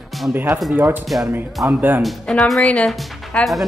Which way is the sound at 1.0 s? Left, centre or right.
Centre.